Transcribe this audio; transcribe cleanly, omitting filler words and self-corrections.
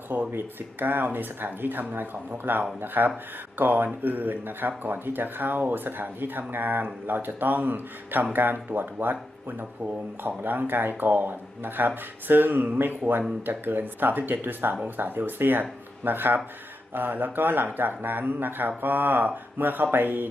โควิด -19 ในสถานที่ทำงานของพวกเรานะครับ ก่อนอื่นนะครับ ก่อนที่จะเข้าสถานที่ทำงาน เราจะต้องทำการตรวจวัดอุณหภูมิของร่างกายก่อนนะครับ ซึ่งไม่ควรจะเกิน 37.3 องศาเซลเซียสนะครับ แล้วก็หลังจากนั้นนะครับก็เมื่อเข้าไป